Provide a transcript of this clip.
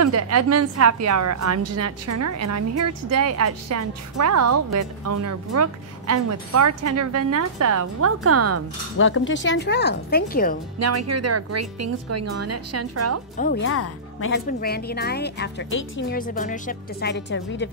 Welcome to Edmonds Happy Hour. I'm Jeanette Turner, and I'm here today at Chantrelle with owner Brooke and with bartender Vanessa. Welcome. Welcome to Chantrelle. Thank you. Now I hear there are great things going on at Chantrelle. Oh yeah. My husband Randy and I, after 18 years of ownership, decided to